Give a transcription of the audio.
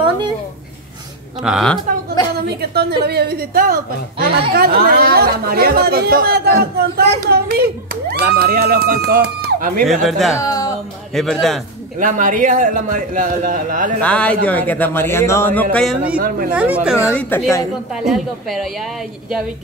Tony. La María me estaba contando a mí que Tony lo había visitado, pues. A la casa me llegó. La María lo contó. Me estaba contando a mí. La María lo contó. A mí es verdad. Es verdad. La María, la Ale. Ay, Dios, que esta María no cae en mí. Nadita, nadita cae. Le iba a contarle algo, pero ya vi que.